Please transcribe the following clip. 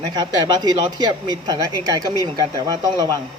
นะครับ แต่บางทีล้อเทียบมีสัญลักษณ์เอนไกลก็มีเหมือนกันแต่ว่าต้องระวัง